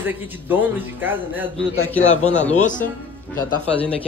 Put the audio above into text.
Aqui de donos de casa, né? A Duda tá aqui lavando a louça. Já tá fazendo aqui.